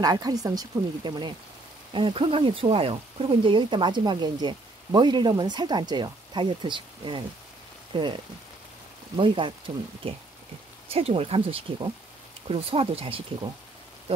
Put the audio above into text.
알칼리성 식품이기 때문에 건강에 좋아요. 그리고 이제 여기다 마지막에 이제 머위를 넣으면 살도 안 쪄요. 다이어트 머위가 좀 이렇게 체중을 감소시키고, 그리고 소화도 잘 시키고, 또.